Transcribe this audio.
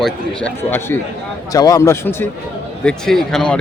35, 180 চাওয়া আমরা শুনছি, দেখছি এখানেও।